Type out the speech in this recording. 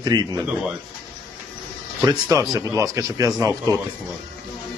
Потрібно. Давайте. Представся, будь ласка, щоб я знав, хто ти. Вас уважно.